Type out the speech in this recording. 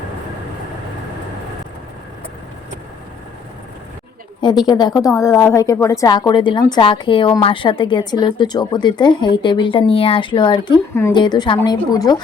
এদিকে দেখো তোমাদের দাদাভাইকে পরে চা করে দিলাম, চা খেয়ে ও মার সাথে গেছিলো একটু চোপো দিতে, এই টেবিলটা নিয়ে আসলো আর কি, যেহেতু সামনেই পুজো।